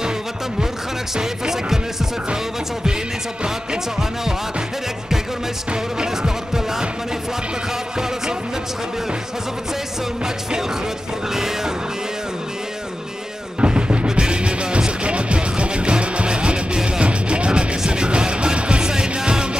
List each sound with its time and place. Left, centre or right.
1.1 s speech: centre
3.4 s music: right
5.7 s music: right
11.3 s speech: centre
13.6 s music: right
16.7 s music: right
17.0 s music: right
17.5 s music: right